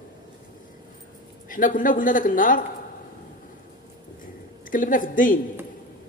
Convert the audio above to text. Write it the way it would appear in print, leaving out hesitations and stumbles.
إحنا كنا قلنا ذاك النهار تكلمنا في الدين.